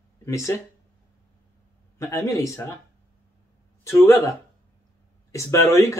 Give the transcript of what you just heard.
Mise ma aaminaysaa tuugada isbaarooyinka?